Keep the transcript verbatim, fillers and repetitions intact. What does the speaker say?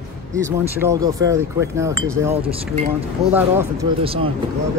These ones should all go fairly quick now because they all just screw on. Pull that off and throw this on. Glove.